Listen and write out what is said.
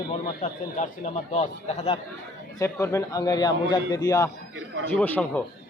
বল মারতে আসছেন jersey number 10, দেখা যাক সেভ করবেন আঙ্গারিয়া মুজাদ্দেদিয়া যুব সংঘ।